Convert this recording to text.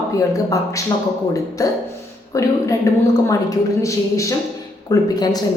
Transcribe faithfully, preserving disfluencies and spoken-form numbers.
പപ്പികൾക്ക് ഭക്ഷണമൊക്കെ കൊടുത്ത് ഒരു രണ്ട് മൂന്നൊക്കെ മണിക്കൂറിന് ശേഷം കുളിപ്പിക്കാൻ ശ്രമിക്കുക.